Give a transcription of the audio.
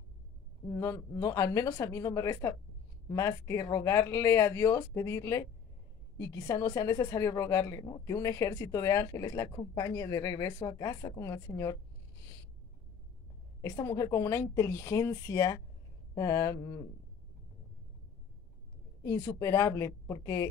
No, no, al menos a mí no me resta más que rogarle a Dios, pedirle, y quizá no sea necesario rogarle, ¿no? Que un ejército de ángeles la acompañe de regreso a casa con el Señor. Esta mujer con una inteligencia insuperable, porque